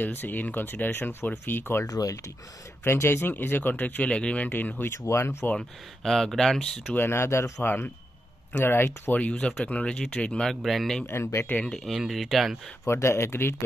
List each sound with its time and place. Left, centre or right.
0.0 s speech: left
1.9 s speech: left
2.8 s speech: left; by 4.5 s centre
4.5 s speech: left
5.0 s speech: left
5.6 s speech: centre
6.9 s speech: left
7.6 s speech: left
9.1 s speech: centre
10.4 s speech: centre
11.1 s speech: left
11.6 s speech: centre
12.8 s speech: left